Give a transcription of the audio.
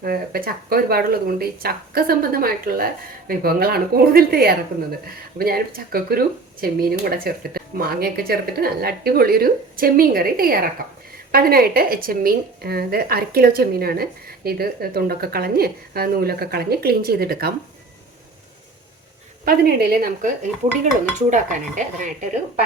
ഇപ്പം ചക്ക ഒരുപാടുള്ളത് കൊണ്ട് ഈ ചക്ക സംബന്ധമായിട്ടുള്ള വിഭവങ്ങളാണ് കൂടുതൽ തയ്യാറാക്കുന്നത്. അപ്പോൾ ഞാൻ ചക്കക്കുരു ചെമ്മീനും കൂടെ ചേർത്തിട്ട് മാങ്ങയൊക്കെ ചേർത്തിട്ട് നല്ല അടിപൊളിയൊരു ചെമ്മീൻ കറി തയ്യാറാക്കാം. അപ്പം അതിനായിട്ട് ചെമ്മീൻ, ഇത് 1/2 കിലോ ചെമ്മീനാണ്. ഇത് തൊണ്ടൊക്കെ കളഞ്ഞ് നൂലൊക്കെ കളഞ്ഞ് ക്ലീൻ ചെയ്തെടുക്കാം. അപ്പം അതിനിടയിൽ നമുക്ക് ഈ പൊടികളൊന്ന് ചൂടാക്കാനുണ്ട്. അതിനായിട്ടൊരു